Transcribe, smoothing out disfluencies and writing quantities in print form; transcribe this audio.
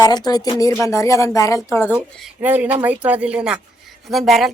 Barrel ತೊಳಿತೀನಿ, ನೀರು ಬಂದವ್ರಿ. ಅದೊಂದು barrel ತೊಳೆದು, ಏನಾದ್ರು ಇನ್ನೂ ಮೈ ತೊಳೆದಿಲ್ರಿ ನಾ. ಅದೊಂದು ಬ್ಯಾರಲ್.